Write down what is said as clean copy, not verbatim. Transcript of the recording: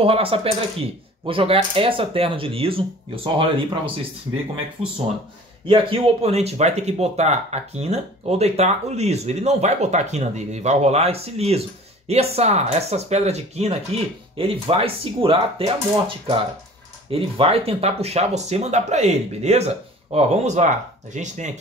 Vou rolar essa pedra aqui. Vou jogar essa terna de liso. Eu só rolo ali para vocês verem como é que funciona. E aqui o oponente vai ter que botar a quina ou deitar o liso. Ele não vai botar a quina dele, ele vai rolar esse liso. Essas pedras de quina aqui, ele vai segurar até a morte, cara. Ele vai tentar puxar você, mandar para ele, beleza? Ó, vamos lá. A gente tem aqui.